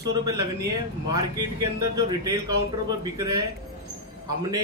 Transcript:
100 रुपये लगनी है। मार्केट के अंदर जो रिटेल काउंटर पर बिक रहे हैं, हमने।